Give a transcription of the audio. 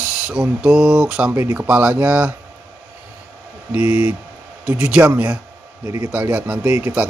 Untuk sampai di kepalanya di 7 jam ya. Jadi kita lihat nanti kita.